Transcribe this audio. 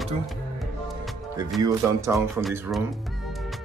The view of downtown from this room.